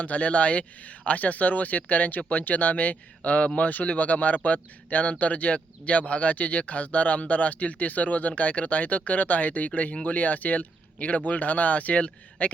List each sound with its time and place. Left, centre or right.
0.0 s speech: left